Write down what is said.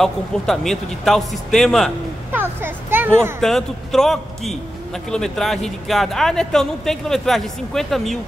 O comportamento de tal sistema. Tal sistema. Portanto, troque na quilometragem indicada. Ah, Netão, não tem quilometragem, 50 mil.